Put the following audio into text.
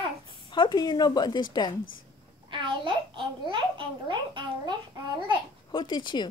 How do you know about this dance? I learn and learn and learn and learn and learn. Who teach you?